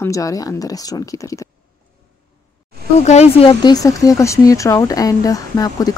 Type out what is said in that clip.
हम जा रहे हैं अंदर रेस्टोरेंट की तरफ। तो गाइज़ ये आप देख सकते हैं कश्मीर ट्राउट एंड मैं आपको दिखा।